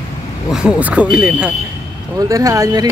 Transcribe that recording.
उसको भी लेना है। बोलते ना आज मेरी।